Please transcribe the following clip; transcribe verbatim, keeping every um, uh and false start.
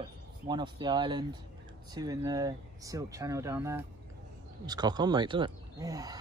One off the island, two in the silt channel down there. It's cock on, mate, doesn't it? Yeah.